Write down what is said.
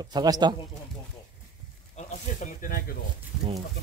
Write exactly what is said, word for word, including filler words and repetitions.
探した。ほんとほんとほんと。あの足で探ってないけど。うん。